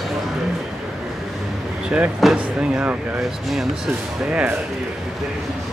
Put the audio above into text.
Check this thing out, guys. Man, this is bad.